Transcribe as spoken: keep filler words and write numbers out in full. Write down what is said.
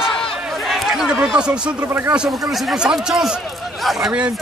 Venga, pelotazo al centro para que vaya a buscar el señor Sánchez. Revienta.